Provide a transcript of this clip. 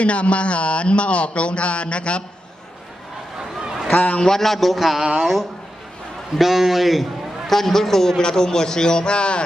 นำอาหารมาออกโรงทานนะครับ ทางวัดลาดบัวขาว โดยท่านพระครูประทุมบทศรีโอภาส